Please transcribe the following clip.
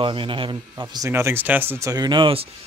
I mean, I haven't, obviously nothing's tested, so who knows.